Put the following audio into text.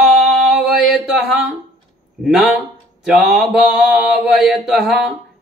భావయతః న చాభావయతః.